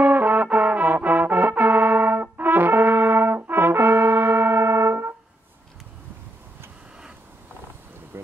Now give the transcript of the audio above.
(no speech)